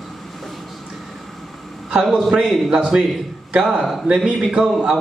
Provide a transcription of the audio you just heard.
I was praying last week, God, let me become a